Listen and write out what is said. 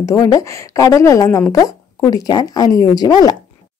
അതുകൊണ്ട് കടൽ വെള്ളം നമുക്ക് കുടിക്കാൻ അനുയോജ്യമല്ല.